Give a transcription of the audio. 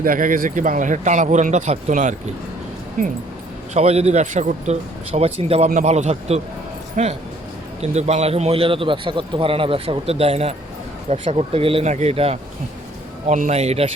দেখা গেছে কি বাংলাদেশের টানাপোড়েনটা থাকতো না আর কি। সবাই যদি ব্যবসা করতো, সবাই চিন্তা ভাবনা ভালো থাকতো, হ্যাঁ। কিন্তু বাংলাদেশের মহিলারা তো ব্যবসা করতে পারে না, ব্যবসা করতে দেয় না, ব্যবসা করতে গেলে নাকি এটা অন্যায়, এটা।